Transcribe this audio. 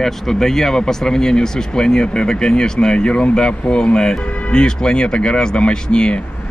Что да Ява по сравнению с Иж-планетой, это, конечно, ерунда полная. И Иж-планета гораздо мощнее.